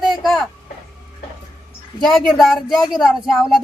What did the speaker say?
आहे का? जहागीरदाराची अवलाद.